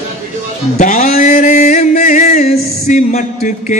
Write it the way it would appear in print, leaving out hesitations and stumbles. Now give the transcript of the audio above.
दायरे में सिमट के।